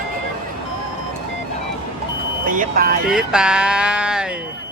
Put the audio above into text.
ตีตาย ตีตาย